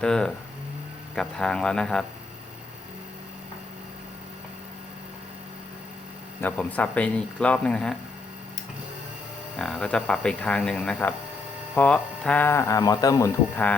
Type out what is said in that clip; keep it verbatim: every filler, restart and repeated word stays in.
เตอร์ กลับทางแล้วนะครับ เดี๋ยวผมสับไปอีกรอบนึงนะฮะ อ่าก็จะปรับไปอีกทางหนึ่งนะครับ เพราะถ้ามอเตอร์หมุนถูกทาง